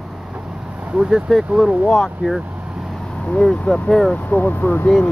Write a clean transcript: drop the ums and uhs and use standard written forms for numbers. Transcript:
We'll just take a little walk here. And there's Paris going for her daily